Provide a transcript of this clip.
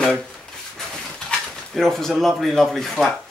It offers a lovely, lovely flat